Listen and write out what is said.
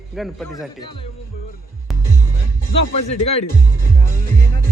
गणपतीसाठी. झोपायसाठी गाडी.